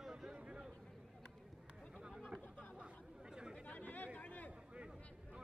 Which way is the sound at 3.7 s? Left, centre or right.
Left.